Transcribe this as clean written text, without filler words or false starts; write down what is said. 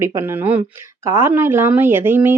பண்ணணும்? காரணம் இல்லாம எதையுமே.